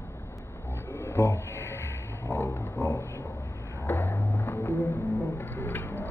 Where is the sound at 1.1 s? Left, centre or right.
Left.